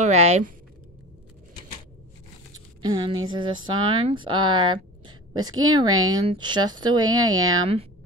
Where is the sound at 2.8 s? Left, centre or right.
Centre.